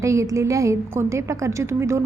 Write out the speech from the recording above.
घेतलेले आहेत. कोणत्याही प्रकारचे तुम्ही दोन.